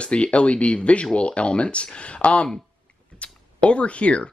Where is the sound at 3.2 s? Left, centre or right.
Left.